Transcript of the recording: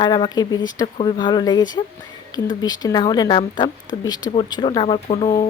আর আমাকে এই ব্রিজটা খুবই ভালো লেগেছে, কিন্তু বৃষ্টি না হলে নামতাম। তো বৃষ্টি পড়ছিল, নামার কোনো